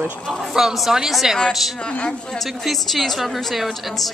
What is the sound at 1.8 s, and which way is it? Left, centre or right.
Speech, centre.